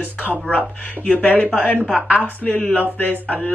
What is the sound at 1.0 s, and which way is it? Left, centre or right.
A woman's voice, left.